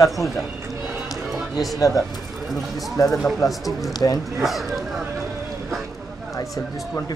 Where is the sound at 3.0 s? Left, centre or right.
Left.